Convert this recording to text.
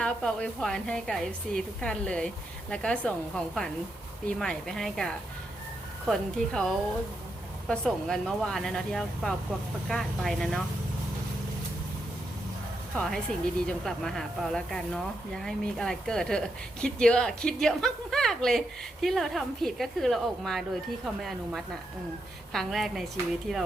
เปาอวยพรให้กับ FC ทุกท่านเลย แล้วก็ส่งของขวัญปีใหม่ไปให้กับ คนที่เขา ประสงค์กันเมื่อวานนะเนาะที่เปาประกาศไปนะเนาะ ขอให้สิ่งดีๆจงกลับมาหาเปาแล้วกันเนาะอย่าให้มีอะไรเกิดเถอะคิดเยอะคิดเยอะมากๆเลย ที่เราทำผิดก็คือเราออกมาโดยที่เขาไม่อนุมัตินะครั้งแรกในชีวิตที่เรา